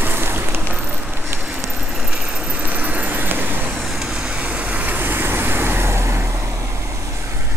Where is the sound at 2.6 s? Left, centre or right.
Right.